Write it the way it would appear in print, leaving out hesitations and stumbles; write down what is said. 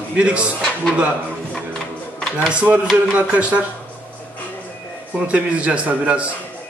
1x burada lensi var üzerinde arkadaşlar. Bunu temizleyeceğiz tabi biraz.